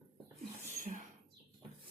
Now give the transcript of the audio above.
Все.